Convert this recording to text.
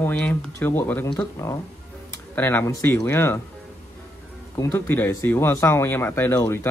Anh em chưa vội vào tay công thức đó. Tay này làm con xỉu nhá. Công thức thì để xíu vào sau anh em ạ. Tay đầu thì ta.